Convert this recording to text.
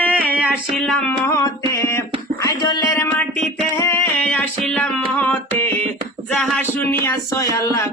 আসিলাম মহতে, আইজলের মাটিতে আসিলাম মহতে, যাহা শুনিয়া সয়াল্লাহ।